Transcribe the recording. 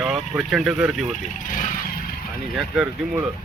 त्यावेळेला प्रचंड गर्दी होते आणि ह्या गर्दीमुळं.